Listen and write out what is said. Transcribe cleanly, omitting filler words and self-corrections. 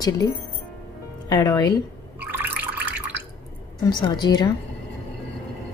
Chilli, add oil, some sajeera.